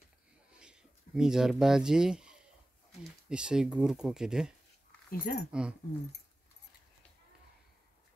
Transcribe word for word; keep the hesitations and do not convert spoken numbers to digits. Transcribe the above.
मिझर बाजी इसै गुरको के दे। इसो। अँ।